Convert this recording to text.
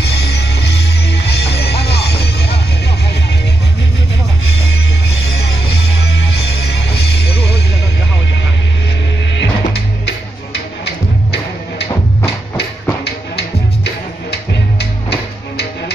我如果说赢了，你要和我讲啊。